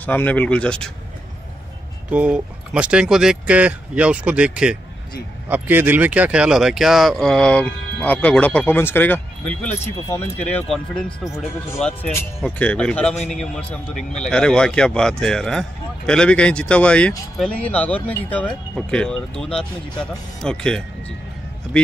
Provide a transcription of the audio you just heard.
सामने बिल्कुल जस्ट। तो मस्टैंग को देख के या उसको देख के जी आपके दिल में क्या ख्याल आ रहा है, क्या आपका घोड़ा परफॉर्मेंस करेगा? बिल्कुल अच्छी परफॉर्मेंस करेगा, कॉन्फिडेंस तो घोड़े पे शुरुआत से है। ओके, बिल्कुल। 18 महीने की उम्र से हम तो रिंग में लगा। अरे वाह, क्या बात है यार। हाँ? पहले भी कहीं जीता हुआ है ये? पहले ये नागौर में जीता हुआ है। ओके। और दो नाथ में जीता था। ओके जी। अभी।